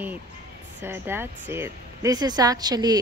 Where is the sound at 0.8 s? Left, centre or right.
Centre.